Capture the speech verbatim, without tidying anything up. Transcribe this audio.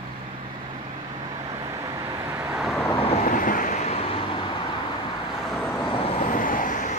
(no speech)